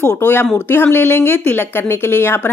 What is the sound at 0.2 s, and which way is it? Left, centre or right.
Speech, left.